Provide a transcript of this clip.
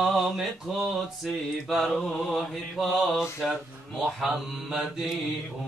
قدسی بر روح پاکت محمدی.